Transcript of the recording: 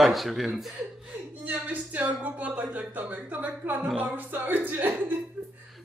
Słuchajcie, więc. I nie myślcie o głupotach jak Tomek. Tomek planował już cały dzień.